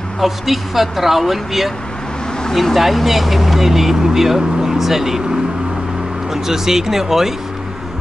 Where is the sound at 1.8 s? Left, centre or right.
Centre.